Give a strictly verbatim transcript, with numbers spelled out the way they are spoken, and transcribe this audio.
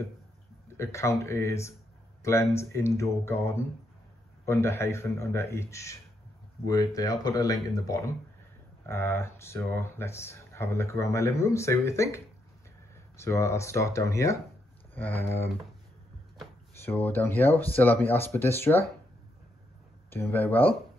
The account is Glenn's Indoor Garden, under hyphen under each word there. I'll put a link in the bottom. Uh, so let's have a look around my living room, see what you think. So I'll start down here. Um, so down here, still have my Aspidistra, doing very well.